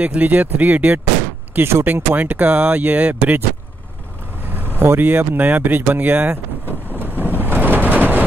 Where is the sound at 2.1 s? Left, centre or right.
Right.